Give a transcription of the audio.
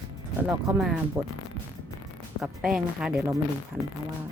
แล้วเราเข้ามาบด กับแป้งนะคะ เดี๋ยวเรามาดูกันค่ะว่า